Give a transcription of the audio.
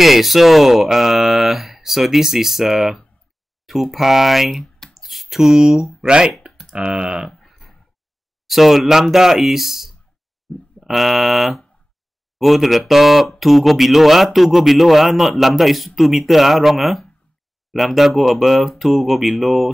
Okay, so this is 2 pi 2, right? So lambda is go to the top, 2 go below, 2 go below, not lambda is 2 meter, wrong. Lambda go above, 2 go below.